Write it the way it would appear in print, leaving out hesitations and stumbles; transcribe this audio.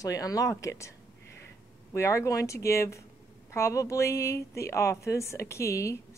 Unlock it. We are going to give probably the office a key.